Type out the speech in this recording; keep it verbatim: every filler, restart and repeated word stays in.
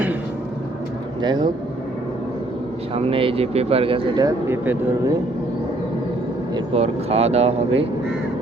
যাই হোক, সামনে এই যে পেপার গাছ, এটা পেঁপে ধরবে, এরপর খাওয়া দাওয়া হবে।